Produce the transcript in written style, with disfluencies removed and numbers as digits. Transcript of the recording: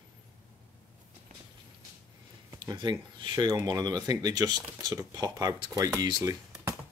I think, show you on one of them, I think they just sort of pop out quite easily.